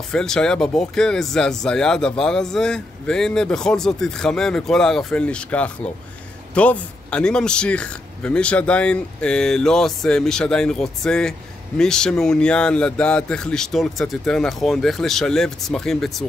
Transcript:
הערפל שהיה בבוקר, איזה הזיה הדבר הזה, והנה בכל זאת התחמם וכל הערפל נשכח לו. טוב, אני ממשיך, ומי שעדיין לא עושה, מי שעדיין רוצה, מי שמעוניין לדעת איך לשתול קצת יותר נכון ואיך לשלב צמחים בצורה